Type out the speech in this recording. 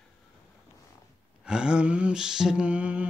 I'm sitting.